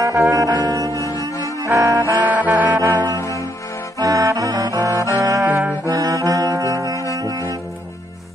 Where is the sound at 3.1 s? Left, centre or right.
Left.